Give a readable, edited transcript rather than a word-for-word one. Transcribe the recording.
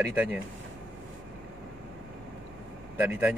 Ditanya. Tak ditanya.